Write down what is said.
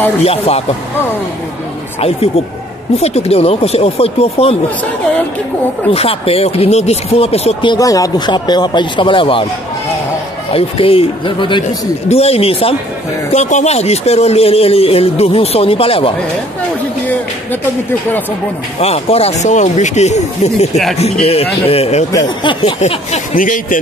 E a faca. Oh, meu Deus do céu. Aí ele ficou, não foi tu que deu não, ou foi tu ou foi um amigo. Não sei não, ele que compra. Um chapéu, que não disse que foi uma pessoa que tinha ganhado um chapéu, o rapaz disse que estava levado. Aí eu fiquei. Levou daí pro sítio. Doeu em mim, sabe? É. Porque é uma covardia, esperou ele dormir um soninho pra levar. É, mas hoje em dia não é pra não ter o coração bom, não. Ah, coração é um bicho que. Ninguém entende.